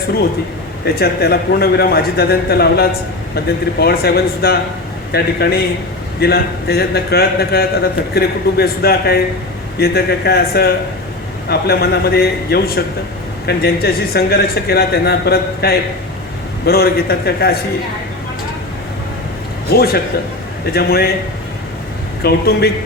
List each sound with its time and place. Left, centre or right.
0.9 s a man's voice: left
19.7 s a man's voice: left
22.2 s a man's voice: left